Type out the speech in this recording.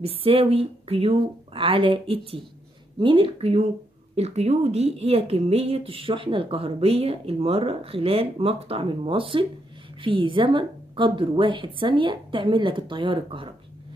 بتساوي Q على T. مين ال Q؟ ال Q دي هي كمية الشحنة الكهربية المارة خلال مقطع من موصل في زمن قدر 1 ثانية تعمل لك التيار الكهربي.